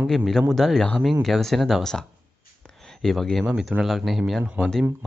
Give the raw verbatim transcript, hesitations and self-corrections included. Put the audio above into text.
මිල මුදල් යහමින් ගැවසෙන දවසක්. ඒ වගේම මිථුන ලග්න හිමියන් හොඳින්.